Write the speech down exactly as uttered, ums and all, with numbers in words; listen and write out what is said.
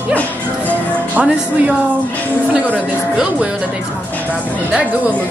Yeah. Honestly, y'all, we're finna go to this Goodwill that they talking about because that Goodwill looks